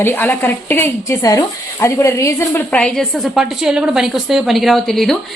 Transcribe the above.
అలా కరెక్ట్ గా ఇచ్చేసారు. అది కూడా రీజనబుల్ ప్రైజెస్. అసలు పట్టు చీరలు కూడా పనికి వస్తాయో పనికిరావో తెలియదు.